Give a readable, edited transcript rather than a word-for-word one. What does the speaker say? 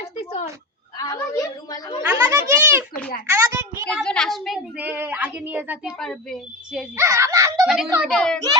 চল। আমাকে গিফট, আমাকে একজন আসবে যে আগে নিয়ে যেতে পারবে সে জিতবে। মানে দুইটার।